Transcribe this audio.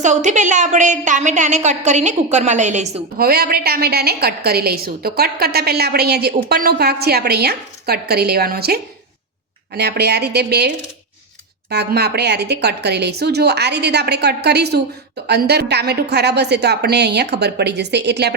સૌથી પહેલાં આપણે ટામેટાને કટ કરીને કુકરમાં લઈ લઈશું. હવે આપણે ટામેટાને કટ કરી લઈશું. તો કટ કરતાં પહેલાં આપણે અહીંયા જે ઉપરનો ભાગ છે, આપણે અહીંયા કટ કરી લેવાનો છે અને આપણે આ રીતે બે ભાગમાં આપણે આ રીતે કટ કરી લઈશું. જો આ રીતે આપણે કટ કરીશું તો અંદર ટામેટું ખરાબ હશે તો આપણને અહીંયા ખબર પડી જશે, એટલે આપણે.